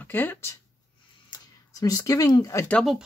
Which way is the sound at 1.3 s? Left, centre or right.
Left.